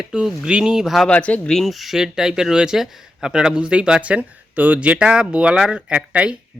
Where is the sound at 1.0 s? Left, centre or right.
Left.